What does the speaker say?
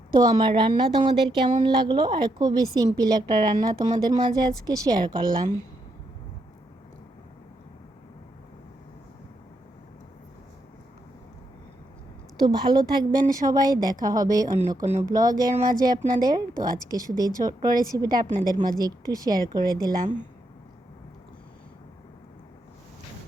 তো আমার রান্না তোমাদের কেমন লাগলো? আর খুবই সিম্পল একটা রান্না তোমাদের মাঝে আজকে শেয়ার করলাম। তো ভালো থাকবেন সবাই, দেখা হবে অন্য কোনো ব্লগের মাঝে আপনাদের। তো আজকে শুধু এই ছোট্ট রেসিপিটা আপনাদের মাঝে একটু শেয়ার করে দিলাম।